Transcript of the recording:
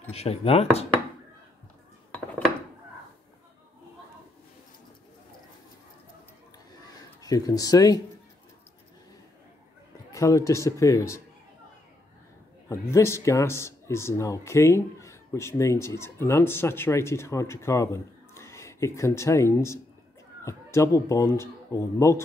And shake that. As you can see, the colour disappears. And this gas is an alkene, which means it's an unsaturated hydrocarbon. It contains a double bond or multiple.